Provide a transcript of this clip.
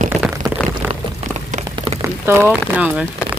ฝนตกพี่น้องเอ้ย